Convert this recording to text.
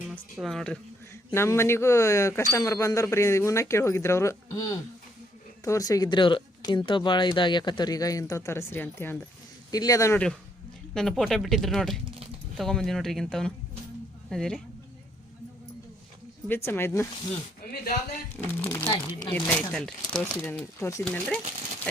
ಮಸ್ತ್ ಅದ ನೋಡ್ರಿ. ನಮ್ಮ ಮನೆಗೂ ಕಸ್ಟಮರ್ ಬಂದವ್ರು ಬರೀ ಇವನ್ನ ಕೇಳಿ ಹೋಗಿದ್ರು ಅವರು. ತೋರ್ಸಿ ಹೋಗಿದ್ರು ಅವರು. ಇಂಥವು ಭಾಳ ಇದಾಗ್ಯಾಕತ್ತವ್ರಿ ಈಗ, ಇಂಥವು ತರಿಸ್ರಿ ಅಂತ ಅಂದು. ಇಲ್ಲಿ ಅದ ನೋಡ್ರಿ ಇವು. ನನ್ನ ಫೋಟೋ ಬಿಟ್ಟಿದ್ರು ನೋಡ್ರಿ, ತೊಗೊಂಬಂದಿ ನೋಡ್ರಿ ಈಗ ಇಂಥವನು. ಅದೇ ರೀ, ಬಿಚ್ಚಮ್ಮ ಇದನ್ನ. ಇಲ್ಲ ಐತಲ್ರಿ, ತೋರ್ಸಿದ್ನಲ್ರಿ.